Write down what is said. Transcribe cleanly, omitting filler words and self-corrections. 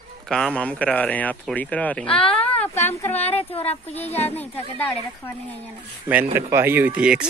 काम हम करा रहे हैं, आप थोड़ी करा रही हैं। आप काम करवा रहे थे और आपको ये याद नहीं था कि दाढ़े रखवानी है या नहीं। मैंने रखवाई हुई थी एक।